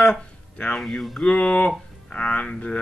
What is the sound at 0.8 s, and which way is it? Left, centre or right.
Speech, centre.